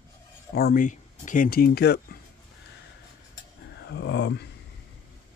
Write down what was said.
Army canteen cup.